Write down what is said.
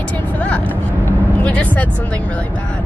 Tuned for that. We just said something really bad.